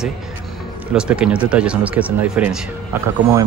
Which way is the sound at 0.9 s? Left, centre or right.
Centre.